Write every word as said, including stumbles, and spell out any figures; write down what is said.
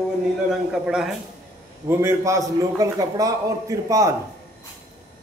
वो नीला रंग कपड़ा है, वो मेरे पास लोकल कपड़ा और तिरपाल।